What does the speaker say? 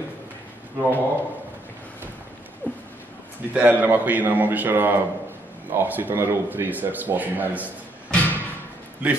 Bra att ha. Lite äldre maskiner om man vill köra, ja, sittande rodd, triceps, vad som helst.